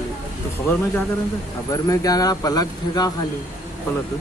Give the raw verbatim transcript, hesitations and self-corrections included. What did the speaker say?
तो खबर में क्या करें? खबर में क्या करा, पलक फेंका खाली। पलक।